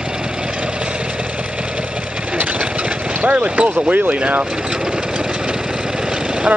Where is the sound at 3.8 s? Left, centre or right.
Right.